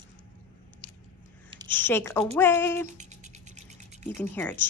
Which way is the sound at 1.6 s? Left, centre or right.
Centre.